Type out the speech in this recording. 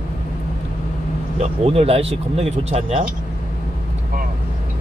야, 오늘 날씨 겁나게 좋지 않냐? 어.